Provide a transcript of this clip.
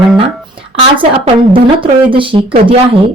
आज आपण धनत्रयोदशी कधी आहे?